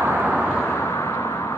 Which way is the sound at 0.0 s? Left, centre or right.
Right.